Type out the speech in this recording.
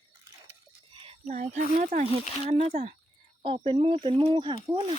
หลายคักเนาะจ้ะ เห็ดถ่านเนาะจ้ะ ออกเป็นหมู่เป็นหมู่ค่ะ พู้นน่ะ